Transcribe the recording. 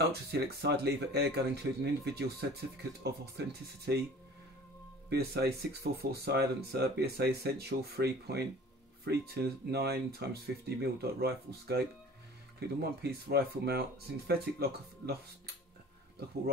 Ultra Select side lever air gun, including individual certificate of authenticity, BSA 644 silencer, BSA Essential 3.3 to 9 x 50 mil dot rifle scope, including one piece rifle mount, synthetic lockable.